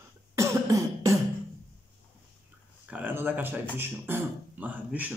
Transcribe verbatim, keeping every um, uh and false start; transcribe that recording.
Karanodakashai Vishnu, Mahavishnu.